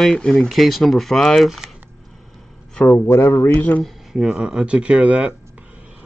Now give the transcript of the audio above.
And in case number 5, for whatever reason, you know, I took care of that.